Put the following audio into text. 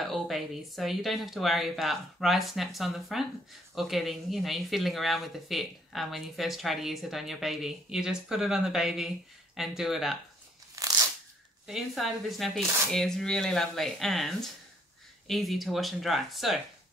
All babies, so you don't have to worry about rise snaps on the front or getting, you know, you're fiddling around with the fit when you first try to use it on your baby. You just put it on the baby and do it up. The inside of this nappy is really lovely and easy to wash and dry. So